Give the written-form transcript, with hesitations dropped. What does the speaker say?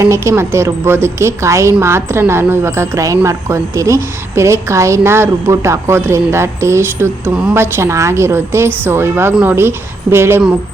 ಒಗ್ಗರಣೆಗೆ ಮತ್ತು ರುಬ್ಬೋದಕ್ಕೆ ಕಾಯಿ ಮಾತ್ರ ನಾನು ಇವಾಗ ಗ್ರೈಂಡ್ ಮಾಡ್ಕೊತೀನಿ. ಬೇರೆ ಕಾಯಿನ ರುಬ್ಬಿಟ್ಟು ಹಾಕೋದ್ರಿಂದ ಟೇಸ್ಟು ತುಂಬ ಚೆನ್ನಾಗಿರುತ್ತೆ. ಸೊ ಇವಾಗ ನೋಡಿ, ಬೇಳೆ.